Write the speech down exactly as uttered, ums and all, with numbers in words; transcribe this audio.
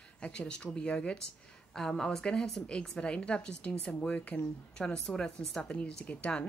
I actually had a strawberry yogurt. Um, I was gonna have some eggs, but I ended up just doing some work and trying to sort out some stuff that needed to get done.